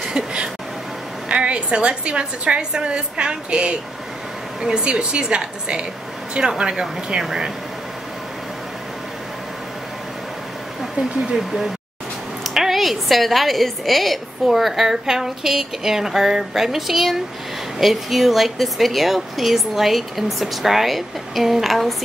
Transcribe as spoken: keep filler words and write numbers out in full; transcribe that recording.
All right, so Lexi wants to try some of this pound cake. We're gonna see what she's got to say. She don't wanna go on camera. I think you did good. All right, so that is it for our pound cake and our bread machine. If you like this video, please like and subscribe, and I'll see